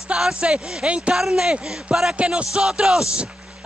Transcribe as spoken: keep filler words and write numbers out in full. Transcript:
Manifestarse en carne para que nosotros.